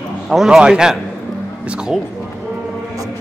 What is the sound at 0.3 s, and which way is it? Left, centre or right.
Speech, centre.